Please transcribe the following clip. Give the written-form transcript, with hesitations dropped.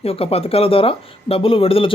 ఈ యొక్క పథకాల ద్వారా డబ్బులు విడుదల.